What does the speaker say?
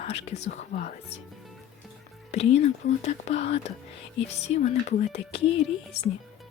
Зухвалиці. Пір'їнок було так багато, і всі вони були такі різні.